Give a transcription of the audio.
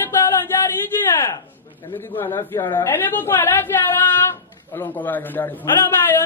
Pé Ọlọ́run jẹ́ àrí jìyà. Ẹ̀mí gígùn, àlàáfíà ara. Ẹ̀mí gígùn, àlàáfíà ara. Ọlọ́run kó bá yọ̀ǹda rẹ̀ fún yín. Ọlọ́run bá yọ̀.